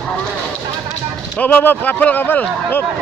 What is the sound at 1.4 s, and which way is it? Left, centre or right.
Speech, left.